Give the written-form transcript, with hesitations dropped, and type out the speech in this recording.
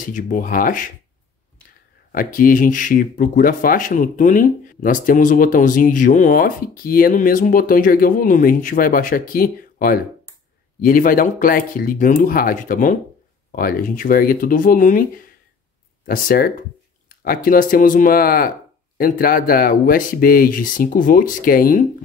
De borracha. Aqui a gente procura a faixa no tuning. Nós temos o botãozinho de on-off, que é no mesmo botão de erguer o volume. A gente vai baixar aqui, olha, e ele vai dar um clack ligando o rádio, tá bom? Olha, a gente vai erguer todo o volume, tá certo? Aqui nós temos uma entrada USB de 5 volts, que é in.